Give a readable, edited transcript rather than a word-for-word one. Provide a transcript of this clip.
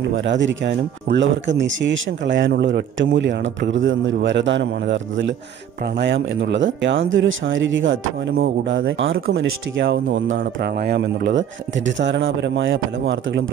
വരാതിരിക്കാനും ഉള്ളവർക്ക് നിശേഷം കളയാനുള്ള ഒരു ഒറ്റമൂലിയാണ് പ്രകൃതി തന്നൊരു വരദാനമാണ് യഥാർത്ഥത്തിൽ പ്രാണായാമം എന്നുള്ളത്. യാതൊരു ശാരീരിക അധ്വാനമോ കൂടാതെ ആർക്കും അനുഷ്ഠിക്കാവുന്ന ഒന്നാണ് പ്രാണായാമം എന്നുള്ളത്. തെറ്റിദ്ധാരണാപരമായ പല വാർത്തകളും.